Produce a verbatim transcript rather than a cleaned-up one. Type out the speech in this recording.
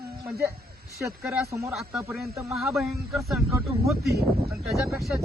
म्हणजे शेतकऱ्यासमोर आतापर्यंत महाभयंकर संकट होती आणि त्याच्यापेक्षा.